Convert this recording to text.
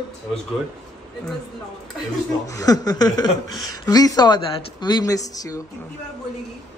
It was good. It was long. It was long, yeah. We saw that. We missed you. कितनी बार बोलेगी?